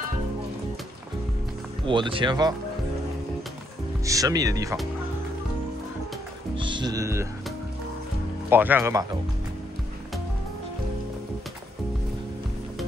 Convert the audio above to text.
我的前方，神秘的地方是宝善河码头。